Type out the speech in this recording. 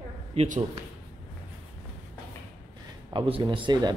You too. I was gonna say that.